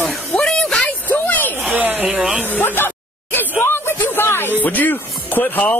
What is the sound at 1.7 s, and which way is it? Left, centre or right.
Speech, right.